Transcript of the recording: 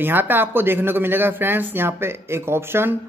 यहाँ पे आपको देखने को मिलेगा फ्रेंड्स यहाँ पे एक ऑप्शन।